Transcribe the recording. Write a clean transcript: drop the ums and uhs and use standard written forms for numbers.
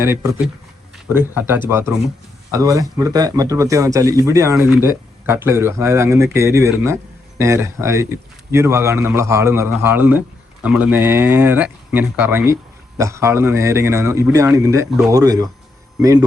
നേരെ ഇപ്പുറത്ത് ഒരു അറ്റാച്ച് ബാത്റൂം. അതുപോലെ ഇവിടുത്തെ മറ്റൊരു പ്രത്യേകത എന്ന് വെച്ചാൽ ഇവിടെയാണ് ഇതിന്റെ കട്ടില വരിക. അതായത് അങ്ങനെ കയറി വരുന്ന നേരെ, അതായത് ഈ ഒരു ഭാഗമാണ് നമ്മളെ ഹാളെന്ന് പറയുന്നത്. ഹാളിൽ നിന്ന് നമ്മൾ നേരെ ഇങ്ങനെ കറങ്ങി ഹാളിൽ നിന്ന് നേരെ ഇങ്ങനെ വന്നു. ഇവിടെയാണ് ഇതിന്റെ ഡോറ് വരിക, മെയിൻ.